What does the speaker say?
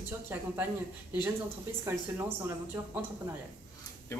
Qui accompagne les jeunes entreprises quand elles se lancent dans l'aventure entrepreneuriale. Et